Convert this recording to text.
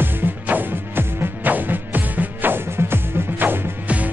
(no speech)